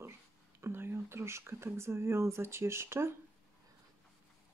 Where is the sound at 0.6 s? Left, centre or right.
Right.